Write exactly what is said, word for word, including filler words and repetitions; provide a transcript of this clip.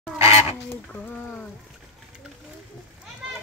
My God.